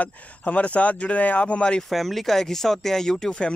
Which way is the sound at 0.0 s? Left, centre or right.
Left.